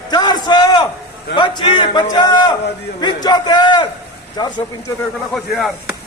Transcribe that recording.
425, 50, 75, 475 લખો છે યાર.